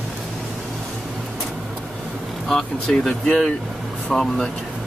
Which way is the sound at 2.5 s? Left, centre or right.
Centre.